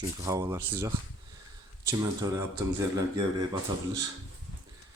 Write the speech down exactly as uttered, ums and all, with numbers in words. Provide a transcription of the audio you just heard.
Çünkü havalar sıcak. Çimentoyla yaptığımız yerler gevreye batabilir.